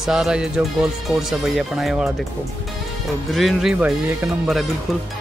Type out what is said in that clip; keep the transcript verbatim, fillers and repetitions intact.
सारा ये जो गोल्फ कोर्स है भाई अपना ये वाला देखो, और ग्रीनरी भाई एक नंबर है बिल्कुल।